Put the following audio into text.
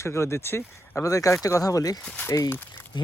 করে দিচ্ছি। আপনাদের আরেকটা কথা বলি, এই।